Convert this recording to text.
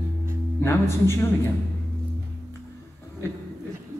Now it's in tune again. It